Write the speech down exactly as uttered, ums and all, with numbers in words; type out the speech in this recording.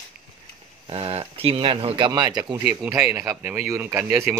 อ่าทีมงานของกลับมาจากกรุงเทพกรุงไทยนะครับเดี๋ยวมาอยู่นำกันเดี๋ยวสิ